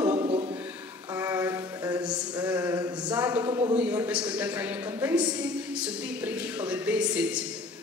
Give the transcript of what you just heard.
Року за допомогою Європейської театральної конвенції сюди приїхали 10